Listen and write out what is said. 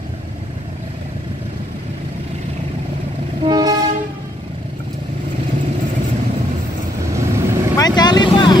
Mancali, Pak.